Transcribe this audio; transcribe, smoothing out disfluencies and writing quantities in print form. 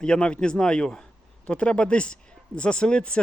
Я навіть не знаю, то треба десь заселитися.